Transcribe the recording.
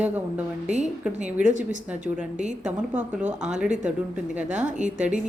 ఉండవండి. ఇక్కడ నేను వీడియో చూపిస్తున్నా చూడండి. తమలపాకులో ఆల్రెడీ తడి ఉంటుంది కదా, ఈ తడిని.